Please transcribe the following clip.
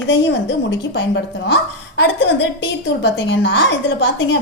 இதையும் வந்து முடிக்கு பயன்படுத்துகிறோம். அடுத்து வந்து டீ தூள் பார்த்தீங்கன்னா இதில் பார்த்தீங்க.